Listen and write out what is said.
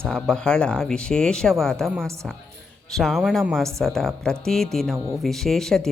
ಬಹಳ ವಿಶೇಷವಾದ ಮಾಸ. ಶ್ರಾವಣ ಮಾಸದ ಪ್ರತಿದಿನವೂ ವಿಶೇಷ.